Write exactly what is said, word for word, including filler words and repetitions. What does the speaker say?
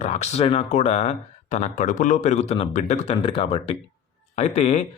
రాక్షసుడైనా కూడా తన కడుపులో పెరుగుతున్న బిడ్డకు తండ్రి కాబట్టి. అయితే.